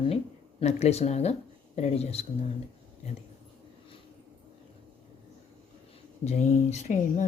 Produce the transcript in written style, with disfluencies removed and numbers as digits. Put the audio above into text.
Necklace లాగా ready చేసుకుందామండి. అది జై శ్రీ.